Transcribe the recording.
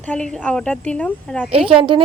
থালি order দিলাম রাতে। এই ক্যান্টিনে।